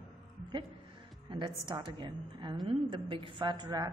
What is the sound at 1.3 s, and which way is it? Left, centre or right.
A woman's voice, right.